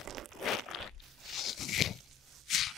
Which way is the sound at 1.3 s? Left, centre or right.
Left.